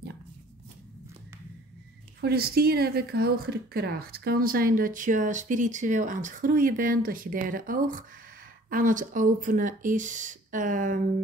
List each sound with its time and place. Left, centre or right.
2.1 s a woman's voice: right